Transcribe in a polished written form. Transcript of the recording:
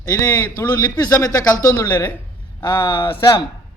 ಇನಿ ತುಳು ಲಿಪಿ ಸಮೇತ ಕಲ್ತೊಂದುಳ್ಳೇರೆ ಸ್ಯಾಮ್.